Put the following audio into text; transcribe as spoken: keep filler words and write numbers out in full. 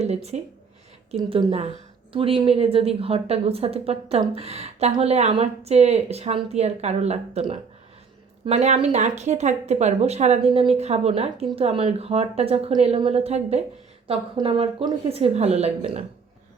ফেলেছি, কিন্তু না, তুড়ি মেরে যদি ঘরটা গোছাতে পারতাম তাহলে আমার চেয়ে শান্তি আর কারো লাগতো না। মানে আমি না খেয়ে থাকতে পারবো, সারাদিন আমি খাবো না, কিন্তু আমার ঘরটা যখন এলোমেলো থাকবে তখন আমার কোনো কিছুই ভালো লাগবে না।